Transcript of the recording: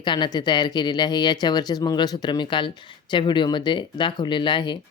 कानातले तयार केलेले आहे. याच्यावरचेच मंगळसूत्र मी कालच्या व्हिडिओमध्ये दाखवलेलं आहे.